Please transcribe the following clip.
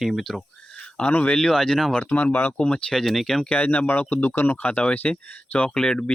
મિત્રો. આનું વેલ્યુ આજના વર્તમાન બાળકોમાં છે જ નહીં, કેમ કે આજના બાળકો દુકાનનું ખાતા હોય છે, ચોકલેટ.